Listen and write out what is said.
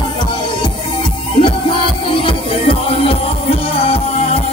แล้วใครได้แต่นอนร้องไห้